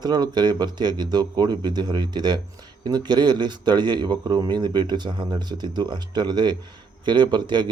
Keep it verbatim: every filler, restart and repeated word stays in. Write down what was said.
ಕಾತ್ರಾಳು ಕೆರೆ ಭರ್ತಿಯಾಗಿದ್ದು ಕೋಡಿ ಬಿದ್ದು ಹರಿಯುತ್ತಿದೆ. ಇನ್ನು ಕೆರೆಯಲ್ಲಿ ಸ್ಥಳೀಯ ಯುವಕರು ಮೀನು ಬೇಟೆ ಸಹ ನಡೆಸುತ್ತಿದ್ದು, ಅಷ್ಟೇ ಅಲ್ಲದೆ ಕೆರೆ ಭರ್ತಿಯಾಗಿ.